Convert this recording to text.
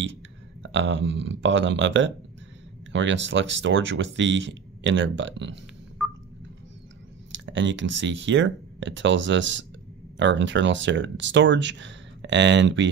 Bottom of it. And we're going to select storage with the inner button. And you can see here, it tells us our internal shared storage, and we